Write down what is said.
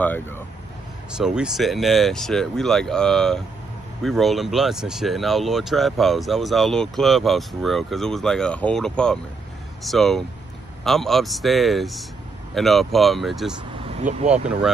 How it go. So we sitting there and shit. We like, we rolling blunts and shit in our little trap house. That was our little clubhouse for real, because it was like a whole apartment. So I'm upstairs in the apartment, just walking around.